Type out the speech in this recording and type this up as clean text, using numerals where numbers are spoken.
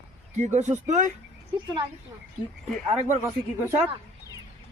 কি কইছিস তুই? কিচ্ছু না, কিচ্ছু না। কি আরেকবার কইছিস, কি কইছিস?